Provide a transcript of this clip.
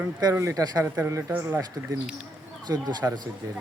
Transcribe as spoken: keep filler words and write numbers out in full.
তেরো লিটার, সাড়ে তেরো লিটার, লাস্টের দিন চোদ্দো, সাড়ে চোদ্দো।